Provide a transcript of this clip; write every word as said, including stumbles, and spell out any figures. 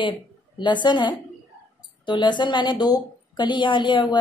लहसुन है, तो लहसुन मैंने दो कली यहाँ लिया हुआ।